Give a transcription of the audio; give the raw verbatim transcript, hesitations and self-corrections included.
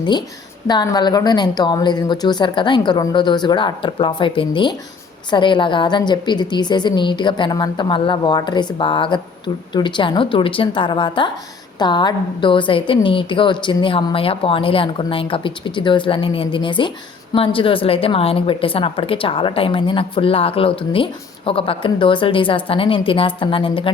దానివల్ల కూడా నేను తోమలేదు. ఇంకో చూసారు కదా, ఇంకా రెండో దోశ కూడా అట్టర్ ప్లాఫ్ అయిపోయింది. సరే ఇలా కాదని చెప్పి ఇది తీసేసి నీట్గా పెనమంతా మళ్ళీ వాటర్ వేసి బాగా తుడిచాను. తుడిచిన తర్వాత థర్డ్ దోశ అయితే నీట్గా వచ్చింది. అమ్మయ్య పోనీలే అనుకున్నా. ఇంకా పిచ్చి పిచ్చి దోశలన్నీ నేను తినేసి మంచి దోశలు అయితే మా ఆయనకి పెట్టేశాను. అప్పటికే చాలా టైం అయింది, నాకు ఫుల్ ఆకలి అవుతుంది. ఒక పక్కన దోశలు తీసేస్తానే నేను తినేస్తున్నాను, ఎందుకంటే.